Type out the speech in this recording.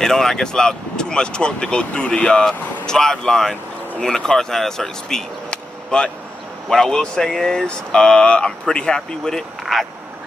It don't, I guess, allow too much torque to go through the drive line when the car's not at a certain speed. But what I will say is, I'm pretty happy with it. I